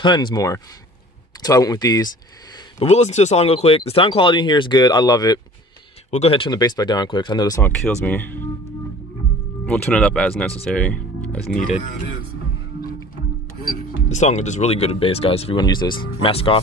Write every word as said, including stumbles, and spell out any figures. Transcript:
Tons more. So I went with these. But we'll listen to the song real quick. The sound quality here is good. I love it. We'll go ahead and turn the bass back down quick. I know the song kills me. We'll turn it up as necessary, as needed. The song is just really good at bass, guys, if you want to use this. Mask off.